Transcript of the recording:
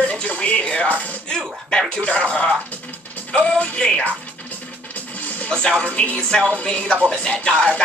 Into the weir. Ooh, Barracuda. Oh yeah. Sell me the porpoise that dive.